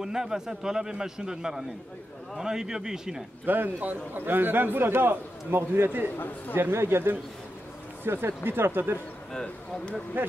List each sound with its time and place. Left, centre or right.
0.0 s a man's voice: centre
3.4 s a man's voice: right
6.1 s speech: left
6.7 s a man's voice: right
10.2 s speech: right